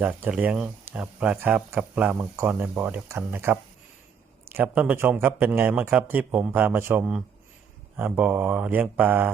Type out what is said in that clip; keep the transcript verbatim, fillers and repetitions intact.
อยากจะเลี้ยงปลาคาร์ฟกับปลามังกรในบ่อเดียวกันนะครับ ครับท่านผู้ชมครับเป็นไงบ้างครับที่ผมพามาชม บ่อเลี้ยงปลา